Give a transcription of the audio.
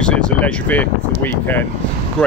Use it as a leisure vehicle for the weekend. Great.